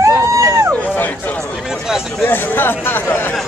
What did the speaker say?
Give me the plastic.